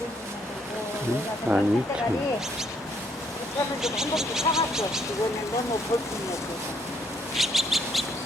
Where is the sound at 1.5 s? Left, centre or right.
Right.